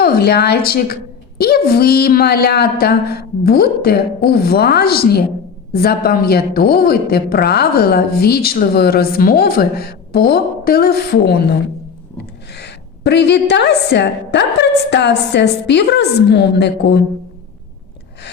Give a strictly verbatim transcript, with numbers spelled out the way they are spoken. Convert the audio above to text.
Розмовляйчик, і ви, малята, будьте уважні, запам'ятовуйте правила ввічливої розмови по телефону. Привітайся та представся співрозмовнику.